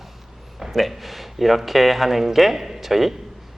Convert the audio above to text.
네, 이렇게 하는 게 저희